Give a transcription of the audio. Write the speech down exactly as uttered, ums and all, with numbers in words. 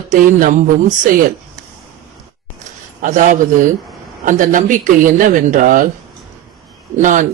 நம்பும் செயல். அதாவது அந்த நம்பிக்கை என்னவென்றால், நான்.